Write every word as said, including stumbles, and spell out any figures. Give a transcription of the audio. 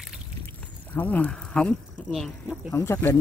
Không không Nhàng nhóc kìa. Không xác định.